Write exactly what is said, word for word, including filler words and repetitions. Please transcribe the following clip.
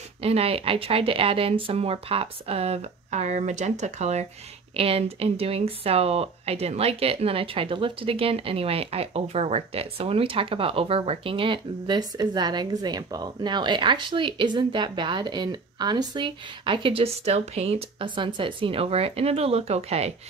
And I, I tried to add in some more pops of our magenta color, and in doing so, I didn't like it, and then I tried to lift it again. Anyway, I overworked it. So when we talk about overworking it, this is that example. Now, it actually isn't that bad, and honestly, I could just still paint a sunset scene over it and it'll look okay.